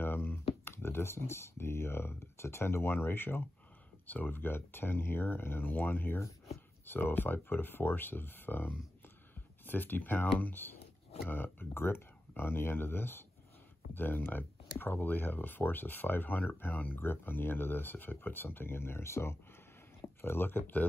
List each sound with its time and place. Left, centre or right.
0.0 s speech: left